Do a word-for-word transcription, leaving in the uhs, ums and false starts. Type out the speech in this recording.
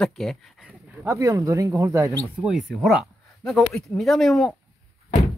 だっけ？アピオのドリンクホルダーでもすごいですよ。ほら。なんか見た目も。